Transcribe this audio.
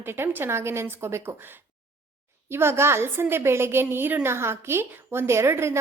Time ಚೆನ್ನಾಗಿ ನೆನೆಸ್ಕೋಬೇಕು. ಇವಾಗ ಅಲಸಂದೆ ಬೇಳೆಗೆ ನೀರನ್ನು ಹಾಕಿ ಒಂದು 2ರಿಂದ